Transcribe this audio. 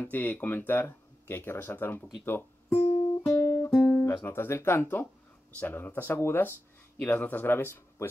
Comentar que hay que resaltar un poquito las notas del canto, o sea, las notas agudas, y las notas graves, pues.